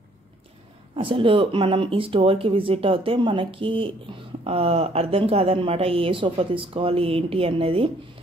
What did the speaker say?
అసలు మనం ఈ స్టోర్కి విజిట్ అవుతే మనకి అర్థం కాదనమాట ఏ సోఫా తీసుకోవాలి ఏంటి అన్నది.